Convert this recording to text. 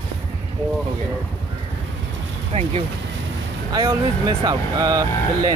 हो गया, thank you. I always miss out the lens.